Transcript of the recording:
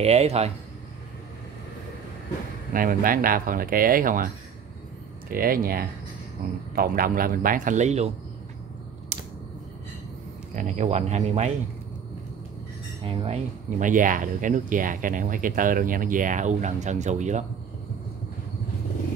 Ế thôi. Nay mình bán đa phần là cây ế không à, cây ế nhà, tồn đồng là mình bán thanh lý luôn. Cây này cái hoành hai mươi mấy, nhưng mà già được cái nước già, cây này không phải cây tơ đâu nha, nó già u nần sần sùi dữ lắm.